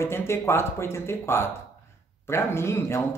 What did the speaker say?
84 por 84. Para mim, é um